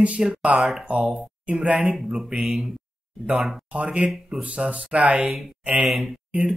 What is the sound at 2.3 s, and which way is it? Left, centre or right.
Speech, centre.